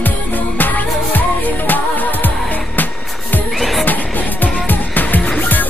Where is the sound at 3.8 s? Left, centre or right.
Left.